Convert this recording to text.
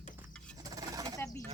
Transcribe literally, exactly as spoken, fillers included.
เป็นแต่บี